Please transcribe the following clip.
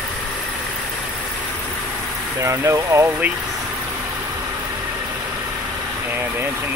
There are no oil leaks, and the engine